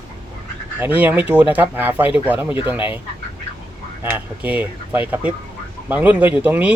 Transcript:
อันนี้ยังไม่จูนนะครับ หาไฟดูก่อนว่ามันอยู่ตรงไหน โอเค ไฟกระพริบ บางรุ่นก็อยู่ตรงนี้